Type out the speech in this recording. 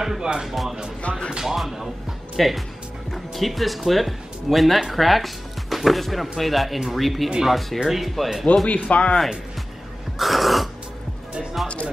Fiberglass Bondo. It's not just Bondo. Okay, keep this clip. When that cracks, we're just gonna play that in repeat in Brock's ear. Please play it. We'll be fine. It's not gonna.